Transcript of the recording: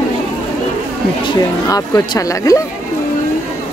अच्छा, आपको अच्छा लग रहा?